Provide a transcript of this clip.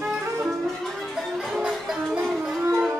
(no speech)